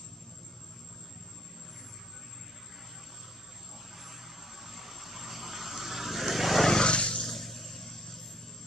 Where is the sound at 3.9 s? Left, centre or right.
Centre.